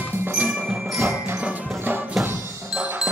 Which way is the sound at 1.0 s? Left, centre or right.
Right.